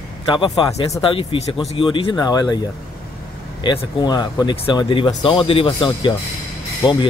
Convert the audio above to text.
Tava fácil, essa tava difícil, eu consegui o original, olha aí, ó. Essa com a conexão, a derivação aqui, ó. Bomba.